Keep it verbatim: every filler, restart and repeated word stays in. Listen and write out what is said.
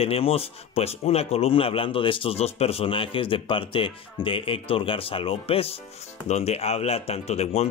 Tenemos pues una columna hablando de estos dos personajes de parte de Héctor Garza López, donde habla tanto de Wonder